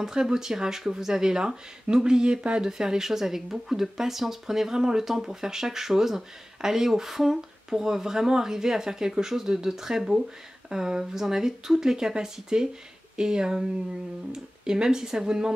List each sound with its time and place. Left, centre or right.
0.0 s speech: centre